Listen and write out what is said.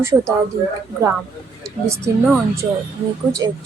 শতাধিক গ্রাম, বিস্তীর্ণ অঞ্চল, নিখোঁজ।